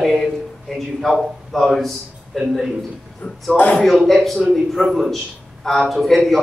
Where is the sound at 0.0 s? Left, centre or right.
Centre.